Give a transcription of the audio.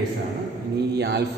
ആണ്. ഇനി ഈ ആൽഫ.